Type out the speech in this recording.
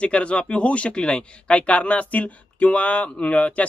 कर्जमाफी होऊ शकली नाही. काही कारणं असतील किंवा त्या.